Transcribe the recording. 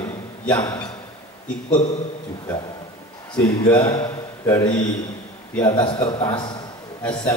Yang ikut juga, sehingga dari di atas kertas.